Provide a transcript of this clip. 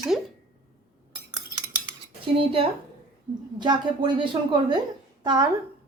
চিনিটা যাকে পরিবেশন করবে তার।